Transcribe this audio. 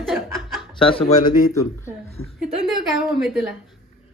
सासूबाईला दे इथून. इथून देऊ काय मम्मी तुला?